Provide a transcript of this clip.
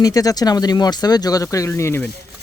নিতে চাচ্ছেন আমাদের ইমো হোয়াটসঅ্যাপে যোগাযোগ করে এগুলো নিয়ে নেবেন।